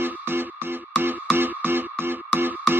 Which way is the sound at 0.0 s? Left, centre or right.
Right.